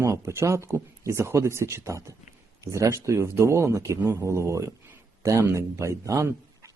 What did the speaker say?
Початку і заходився читати. Зрештою, вдоволено кивнув головою. Темник Байдан.